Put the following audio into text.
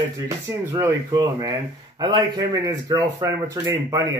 Dude, he seems really cool, man. I like him and his girlfriend. What's her name? Bunny,